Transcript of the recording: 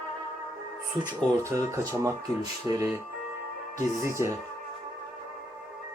Suç ortağı kaçamak gülüşleri, gizlice.